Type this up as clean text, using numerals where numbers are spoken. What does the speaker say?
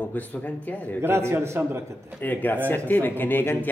Questo cantiere. Grazie Alessandro, anche a te. Grazie a te, perché nei cantieri.